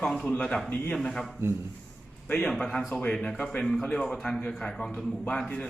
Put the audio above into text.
กองทุนระดับดีเยี่ยมนะครับ อืม และอย่างประธานเสวตเนี่ยก็เป็นเขาเรียกว่าประธานเครือข่ายกองทุนหมู่บ้านที่ได้